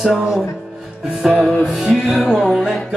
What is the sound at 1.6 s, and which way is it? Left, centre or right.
Music, centre.